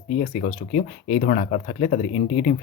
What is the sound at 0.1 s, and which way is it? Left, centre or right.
Speech, left.